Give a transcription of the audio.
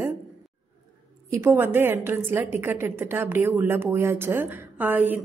இப்போ வந்து என்ட்ரன்ஸில் டிக்கெட் எடுத்துகிட்டு அப்படியே உள்ளே போயாச்சு.